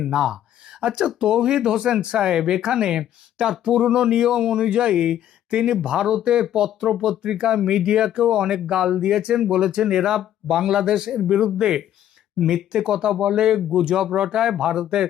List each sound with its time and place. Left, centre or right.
0.1 s speech: centre
0.8 s speech: right
9.0 s speech: right
12.4 s speech: centre